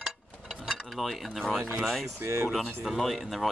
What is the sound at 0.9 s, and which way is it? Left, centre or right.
Speech, centre.